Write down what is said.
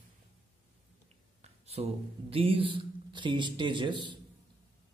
So these three stages.